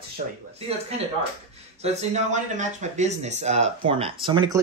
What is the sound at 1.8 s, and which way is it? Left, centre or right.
A woman's voice, centre.